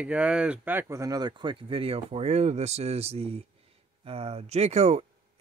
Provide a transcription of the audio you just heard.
Hey guys, back with another quick video for you. This is the Jayco